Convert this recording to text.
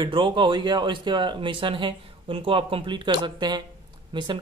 Withdraw का हो ही गया और इसके बाद मिशन है उनको आप कंप्लीट कर सकते हैं। मिशन।